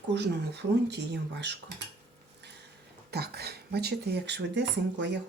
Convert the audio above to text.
Кожному фронті їм важко. Так, бачите, як швидесенько я.